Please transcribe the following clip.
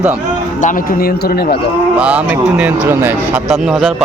দাম? দাম একটু নিয়ন্ত্রণে বাজার। দাম একটু নিয়ন্ত্রণে, 57,000।